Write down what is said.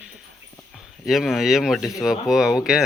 ఏం వడ్డిస్తావా పో. ఓకే.